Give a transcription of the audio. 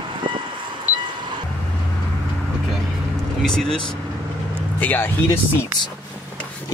Okay, let me see this. It got heated seats.